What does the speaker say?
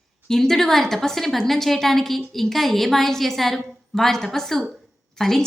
ఇంద్రుడు వారి తపస్సుని భగ్నం చేయటానికి ఇంకా ఏ మాయలు చేశారు? వారి తపస్సు ఫలించిందా?